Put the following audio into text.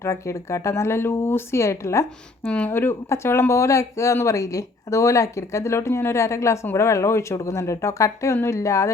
ആക്കി എടുക്കുക കേട്ടോ. നല്ല ലൂസി ആയിട്ടുള്ള ഒരു പച്ചവെള്ളം പോലെ ആക്കുക എന്ന് പറയില്ലേ, അതുപോലെ ആക്കിയെടുക്കുക. അതിലോട്ട് ഞാനൊരു അര ഗ്ലാസും കൂടെ വെള്ളം ഒഴിച്ചു കൊടുക്കുന്നുണ്ട് കേട്ടോ. കട്ടയൊന്നും ഇല്ലാതെ.